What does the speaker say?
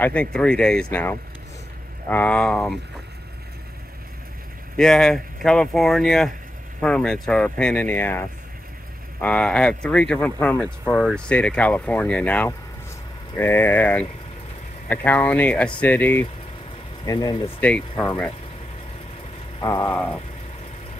I think 3 days now. Yeah, California permits are a pain in the ass. I have 3 different permits for the state of California now, and a county, a city, and then the state permit.